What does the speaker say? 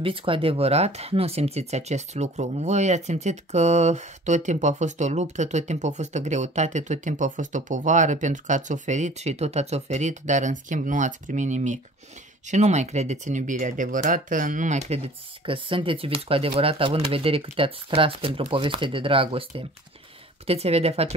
Iubiți cu adevărat, nu simțiți acest lucru. Voi ați simțit că tot timpul a fost o luptă, tot timpul a fost o greutate, tot timpul a fost o povară, pentru că ați oferit și tot ați oferit, dar în schimb nu ați primit nimic. Și nu mai credeți în iubire adevărată, nu mai credeți că sunteți iubiți cu adevărat, având în vedere câte ați tras pentru o poveste de dragoste. Puteți avea de-a face.